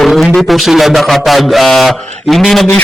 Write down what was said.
Hindi po sila hindi nag